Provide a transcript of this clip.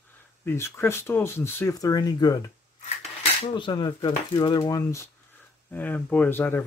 these crystals and see if they're any good. Those, and I've got a few other ones, and boy, is that ever